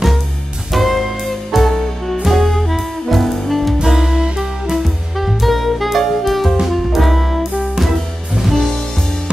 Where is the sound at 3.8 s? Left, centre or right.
Centre.